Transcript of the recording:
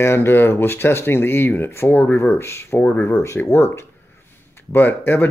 And was testing the eUnit, forward, reverse, forward, reverse. It worked. But